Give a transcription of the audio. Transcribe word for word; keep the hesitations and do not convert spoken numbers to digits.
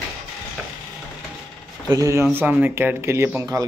तो ये जो सामने कैट के लिए पंखा।